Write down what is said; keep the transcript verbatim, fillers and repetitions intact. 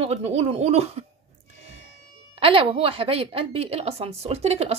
نقعد نقوله نقوله، الا وهو حبايب قلبي الاسانس. قلت لك.